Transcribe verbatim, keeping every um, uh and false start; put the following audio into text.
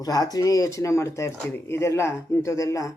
ರಾತ್ರಿನೇ ಯೋಚನೆ ಮಾಡ್ತಾ ಇರ್ತೀವಿ. ಇದೆಲ್ಲ ಇಂಥದ್ದೆಲ್ಲ.